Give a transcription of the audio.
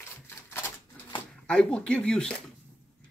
I will give you some.